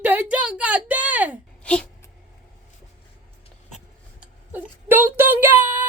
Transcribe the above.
된장 안 돼! 똥똥야!